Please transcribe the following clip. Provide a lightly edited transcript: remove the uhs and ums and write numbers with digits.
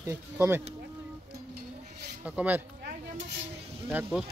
Sí, come. A comer. Ya, Cusco.